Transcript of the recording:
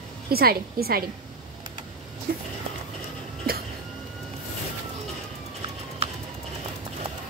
He's hiding. He's hiding.